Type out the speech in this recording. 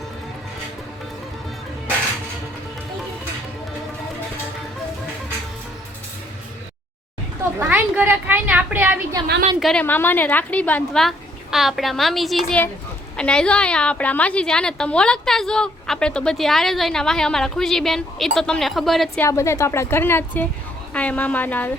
તો ભાઈને ઘરે ખાઈને આપણે આવી ગયા મામાને ઘરે, મામાને રાખડી બાંધવા. આ આપણા મામીજી છે અને જો અહીંયા આપણા માસી છે, આને તમે ઓળખતા જ હો. આપણે તો બધી હારે જ હોય. વાહે અમારા ખુશીબેન, એ તો તમને ખબર જ છે. આ બધા તો આપણા ઘરના જ છે. આ મામાના.